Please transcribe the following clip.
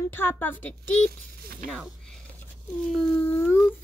Top of the deep snow. Move.